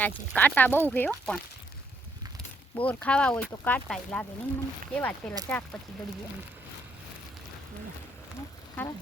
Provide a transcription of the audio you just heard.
આજે કાંટા બહુ છે હો, પણ બોર ખાવા હોય તો કાંટાય લાગે નહીં મને. એવા જ પેલા ચાક પછી ગળી ગયા. હારા.